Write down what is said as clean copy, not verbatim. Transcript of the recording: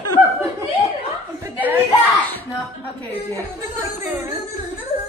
No, okay, Jake.